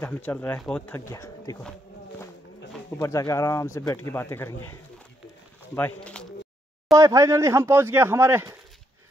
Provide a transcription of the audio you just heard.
हम चल रहा है, बहुत थक गया। देखो ऊपर जाके आराम से बैठ के बातें करेंगे। Bye bye. Finally हम पहुंच गए हमारे।